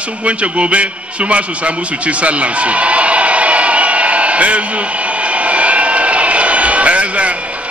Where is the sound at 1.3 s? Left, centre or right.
Right.